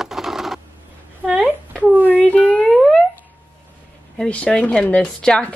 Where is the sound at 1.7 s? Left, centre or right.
Left.